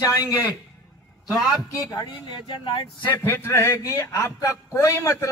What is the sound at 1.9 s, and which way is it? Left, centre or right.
Speech, left.